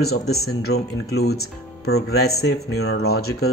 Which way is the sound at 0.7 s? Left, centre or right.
Left.